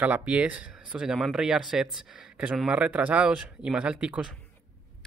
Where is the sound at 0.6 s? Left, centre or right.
Centre.